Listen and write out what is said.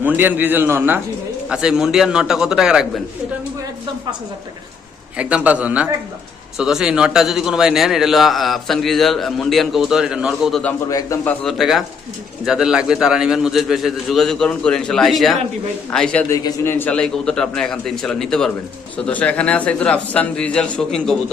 মুন্ডিয়ান grizzle নর না? জি ভাই। আচ্ছা, এই মুন্ডিয়ান নরটা কত টাকা রাখবেন? এটা নিব একদম 5000 টাকা। একদম 5000 না? একদম। সো দর্শক, এই নটটা যদি কোনো ভাই নেন, এটা হলো আফসান গ্রিজেল মুন্ডিয়ান কবুতর, এটা নর কবুতর, দাম পড়বে একদম 5000 টাকা। যাদের লাগবে তারা নেবেন, মুজের ভাইয়ের সাথে যোগাযোগ করবেন, করে ইনশাল্লাহ আইসা guarantee ভাই। আইসা দেখে শুনে ইনশাল্লাহ এই কবুতরটা আপনি এখান থেকে ইনশাল্লাহ নিতে পারবেন। সো দর্শক, এখানে আছে একদম আফসান গ্রিজেল শৌখিন কবুতর।